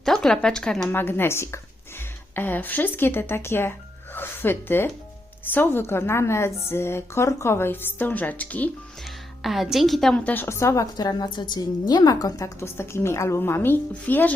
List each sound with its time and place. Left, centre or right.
0.0 s speech: centre
0.9 s a woman's voice: left
9.4 s a woman's voice: centre
10.2 s a woman's voice: centre
10.4 s a woman's voice: left
10.9 s a woman's voice: left
12.5 s a woman's voice: left